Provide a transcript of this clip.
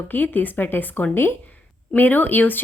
తీసి పెట్టేసుకోండి. మీరు యూజ్